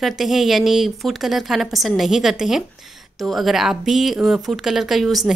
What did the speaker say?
करते हैं, यानी फूड कलर खाना पसंद नहीं करते हैं। तो अगर आप भी फूड कलर का यूज़ नहीं।